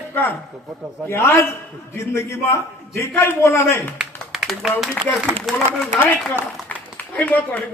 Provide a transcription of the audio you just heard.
उपकार की आज जिंदगीमा जे काही बोला नाही ते बावडी जास्ती बोलायला लायक करा काही महत्वाची.